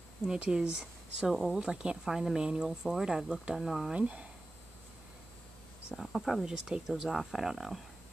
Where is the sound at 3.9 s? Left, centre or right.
Right.